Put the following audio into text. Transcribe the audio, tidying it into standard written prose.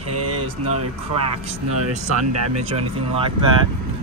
Tears, no cracks, no sun damage or anything like that.